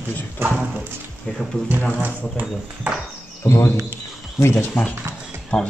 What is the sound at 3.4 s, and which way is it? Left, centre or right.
Speech, left.